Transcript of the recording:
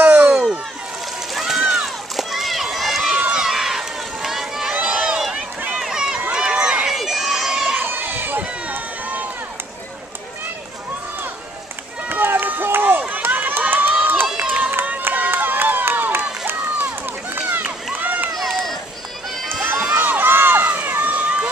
Come on, Nicole!